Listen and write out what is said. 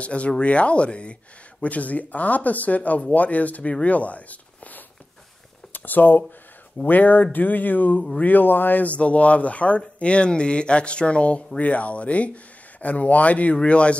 As a reality which is the opposite of what is to be realized. So, where do you realize the law of the heart? In the external reality. And why do you realize